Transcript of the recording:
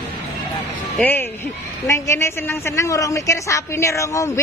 Neng kene seneng-seneng urung mikir sapine urung ngombe.